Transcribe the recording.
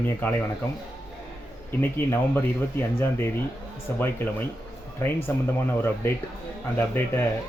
இனிய காலை வணக்கம். இன்றைக்கி நவம்பர் 25ஆம் தேதி செவ்வாய்க்கிழமை. ட்ரெயின் சம்மந்தமான ஒரு அப்டேட். அந்த அப்டேட்டை